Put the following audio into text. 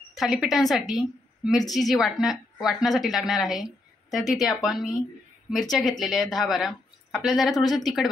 थालीपीठांसाठी मिरची जी वाटण्यासाठी लागणार आहे तर तिथे आपण मी मिरच्या घेतलेल्या आहेत 10-12. आपल्याला जरा थोडंसं तिखट.